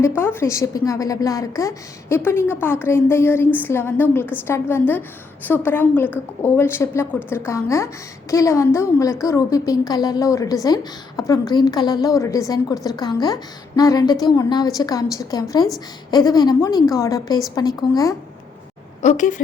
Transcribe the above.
கண்டிப்பாக free shipping அவைலபிளாக இருக்குது. இப்போ நீங்கள் பார்க்குற இந்த இயரிங்ஸில் வந்து உங்களுக்கு ஸ்டட் வந்து சூப்பராக உங்களுக்கு ஓவல் ஷேப்பில் கொடுத்துருக்காங்க. கீழே வந்து உங்களுக்கு ரூபி பிங்க் கலரில் ஒரு டிசைன், அப்புறம் க்ரீன் கலரில் ஒரு டிசைன் கொடுத்துருக்காங்க. நான் ரெண்டுத்தையும் ஒன்றா வச்சு காமிச்சிருக்கேன் ஃப்ரெண்ட்ஸ். எது வேணுமோ நீங்கள் ஆர்டர் ப்ளேஸ் பண்ணிக்கோங்க. ஓகே.